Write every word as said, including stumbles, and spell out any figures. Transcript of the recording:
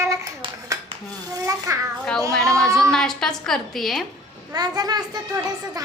मला खाऊ दे. मला खाऊ. काऊ मॅडम अजून नाश्ताच करतीये. माझा नाश्ता थोडस.